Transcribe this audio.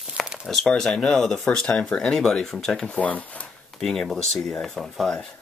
As far as I know, the first time for anybody from TechInform being able to see the iPhone 5.